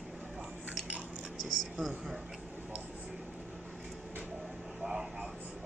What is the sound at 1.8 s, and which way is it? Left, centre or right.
Speech, centre.